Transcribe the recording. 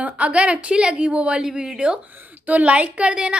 अगर अच्छी लगी वो वाली वीडियो तो लाइक कर देना।